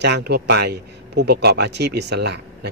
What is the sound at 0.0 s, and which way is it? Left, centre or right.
A man's voice, right.